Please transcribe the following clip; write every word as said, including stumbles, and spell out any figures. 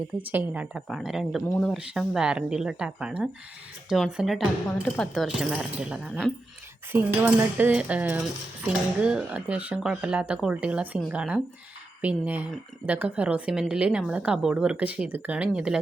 ഇത് ചൈന ടാപ്പാണ്. രണ്ട് മൂന്ന് വർഷം വാറണ്ടിയുള്ള ടാപ്പാണ്. ജോൺസന്റെ ടാപ്പ് വന്നിട്ട് പത്ത് വർഷം വാറണ്ടി ഉള്ളതാണ്. സിങ്ക് വന്നിട്ട് സിങ്ക് അത്യാവശ്യം കുഴപ്പമില്ലാത്ത ക്വാളിറ്റിയുള്ള സിങ്കാണ്. പിന്നെ ഇതൊക്കെ ഫെറോ സിമെൻറ്റിൽ നമ്മൾ കബോർഡ് വർക്ക് ചെയ്തിരിക്കുകയാണ്. ഇനി ഇതിലൊക്കെ.